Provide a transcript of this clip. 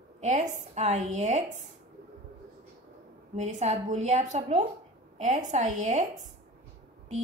SIX, मेरे साथ बोलिए आप सब लोग, SIX।